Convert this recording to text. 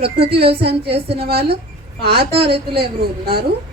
ప్రకృతి వ్యవసాయం చేస్తున్న వాళ్ళు పాత రైతులు ఎవరు ఉన్నారు.